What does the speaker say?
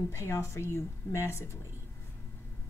Pay off for you massively.